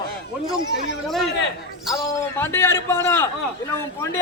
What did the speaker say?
ஒன்றும் தெரியவில்லை. அவன் மண்டையா இருப்பானா இல்ல உன் பொண்டையா?